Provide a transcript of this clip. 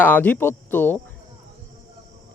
আধিপত্য।